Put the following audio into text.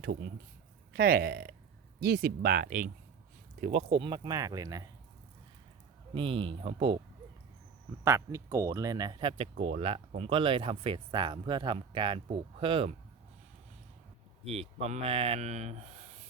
ถุงแค่ 20 บาทเอง ถือว่าคุ้มมาก ๆ เลยนะ นี่ผมปลูก ผมตัดนี่โกนเลยนะ แทบจะโกนละ ผมก็เลยทำเฟส3เพื่อทำการปลูกเพิ่ม อีกประมาณ